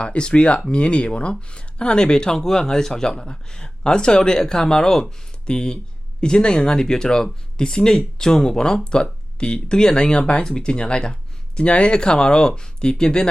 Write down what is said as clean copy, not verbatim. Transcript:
အစ္စရေးကမြင်နေရပေါ့နော်အဲ့ဒါနဲ့ပဲ1956ရောက်လာတာ။56ရောက်တဲ့အခါမှာတော့ဒီအီဂျစ်နိုင်ငံကနေပြီးတော့ကျတော့ဒီဆီနိတ်ကျွန်းကိုပေါ့နော်သူကဒီသူ့ရဲ့နိုင်ငံပိုင်းဆိုပြီးကြေညာလိုက်တာ။ကြေညာတဲ့အခါမှာတော့ဒီပြင်သစ်